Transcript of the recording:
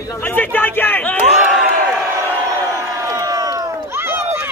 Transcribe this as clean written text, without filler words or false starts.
I said again!